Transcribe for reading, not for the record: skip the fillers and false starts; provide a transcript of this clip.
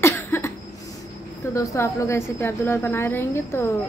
तो दोस्तों आप लोग ऐसे प्यार दुलार बनाए रहेंगे तो।